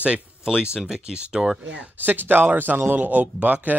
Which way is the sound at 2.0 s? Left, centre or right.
Right.